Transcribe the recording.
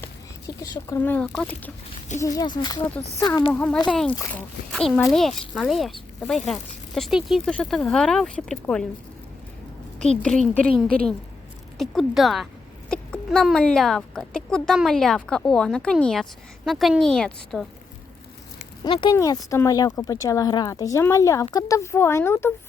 Тільки що кормила котиків, і я знайшла тут самого маленького. Ей, малыш, малыш, давай гратися. Та ж ти тільки що так грався прикольно. Ти дринь, дринь, дринь. Ти куди? Ти куди, малявка? Ти куди, малявка? О, наконец, наконец-то. Наконец-то малявка почала гратися. Малявка, давай, ну.